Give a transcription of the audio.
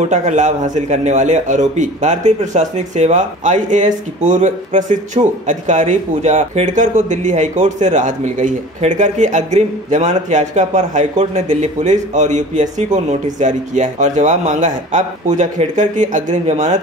कोटा का लाभ हासिल करने वाले आरोपी भारतीय प्रशासनिक सेवा IAS की पूर्व प्रशिक्षु अधिकारी पूजा खेड़कर को दिल्ली हाईकोर्ट से राहत मिल गई है। खेड़कर की अग्रिम जमानत याचिका पर हाईकोर्ट ने दिल्ली पुलिस और यूपीएससी को नोटिस जारी किया है और जवाब मांगा है। अब पूजा खेड़कर की अग्रिम जमानत